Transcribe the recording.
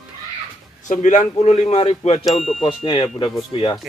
95.000 aja untuk kosnya ya Bunda Bosku ya.